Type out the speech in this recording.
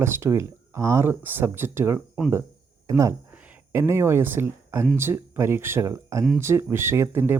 Plus ടുവിൽ 6 സബ്ജക്റ്റുകൾ ഉണ്ട്. എന്നാൽ NIOSൽ 5 പരീക്ഷകൾ, 5 വിഷയത്തിന്റെ.